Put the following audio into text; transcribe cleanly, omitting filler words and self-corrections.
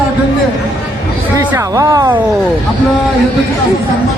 Shrisha, wow. आपलं यथोचित असा सन्मान.